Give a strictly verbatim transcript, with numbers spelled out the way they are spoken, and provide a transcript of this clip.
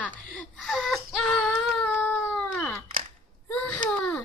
Ah! Ah!